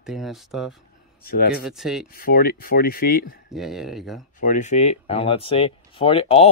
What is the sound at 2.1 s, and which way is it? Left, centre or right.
Speech, left.